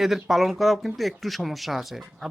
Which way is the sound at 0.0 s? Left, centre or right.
Centre.